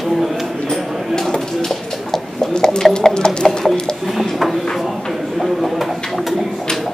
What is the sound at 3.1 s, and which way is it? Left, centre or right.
Music, left.